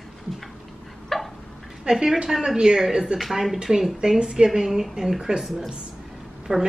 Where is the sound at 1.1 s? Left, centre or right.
Centre.